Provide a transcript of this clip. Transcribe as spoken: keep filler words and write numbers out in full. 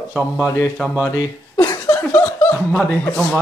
Somebody, somebody. Somebody, somebody.